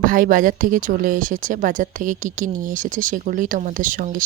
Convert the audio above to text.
ভাই বাজার থেকে চলে এসেছে, বাজার থেকে কি কি নিয়ে এসেছে সেগুলোই তোমাদের সঙ্গে।